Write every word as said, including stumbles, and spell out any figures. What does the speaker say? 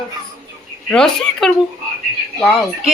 રસોઈ કરવું? વાવ. કે.